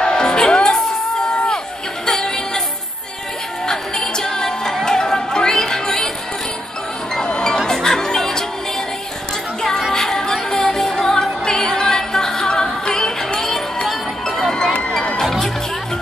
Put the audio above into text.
You're necessary, you're very necessary. I need you like the air I breathe. I need you near me, just gotta have you near me. Wanna feel like a heartbeat. You keep me.